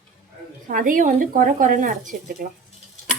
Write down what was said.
அதையும் வந்து கொர கொரன்னு அரைச்சி எடுத்துக்கலாம்.